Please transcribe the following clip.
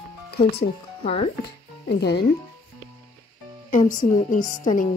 Coats and Clark, again. Absolutely stunning.